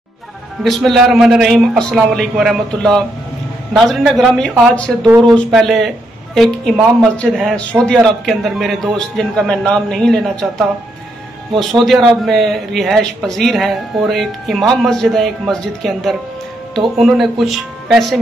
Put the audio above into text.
बिस्मिल्लाहिर्रहमानिर्रहीम, अस्सलाम वालेकुम वरहमतुल्लाह। नाज़रीन गिरामी, आज से 2 रोज़ पहले एक इमाम मस्जिद है सऊदी अरब के अंदर, मेरे दोस्त जिनका मैं नाम नहीं लेना चाहता, वो सऊदी अरब में रिहाइश पजीर हैं और एक इमाम मस्जिद है एक मस्जिद के अंदर, तो उन्होंने कुछ पैसे।